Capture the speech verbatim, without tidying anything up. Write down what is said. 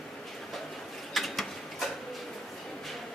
(no speech)